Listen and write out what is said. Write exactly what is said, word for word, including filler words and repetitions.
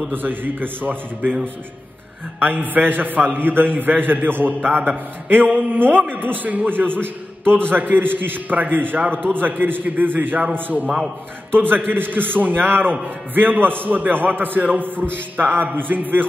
Todas as ricas sortes de bênçãos. A inveja falida, a inveja derrotada, em o nome do Senhor Jesus, todos aqueles que espraguejaram, todos aqueles que desejaram o seu mal, todos aqueles que sonharam vendo a sua derrota serão frustrados, envergonhados.